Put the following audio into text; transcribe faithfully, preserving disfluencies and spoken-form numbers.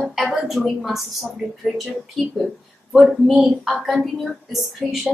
Ever-growing masses of literate people would mean a continued discretion.